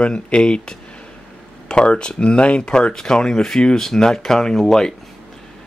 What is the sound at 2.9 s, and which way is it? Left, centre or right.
Speech, centre.